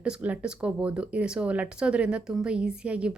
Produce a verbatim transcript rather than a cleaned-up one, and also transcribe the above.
ಲಟ್ಟಿಸ್ಕೋಬೋದು. So ಲಟ್ಟಿಸೋದ್ರಿಂದ ತುಂಬ ಈಸಿಯಾಗಿ.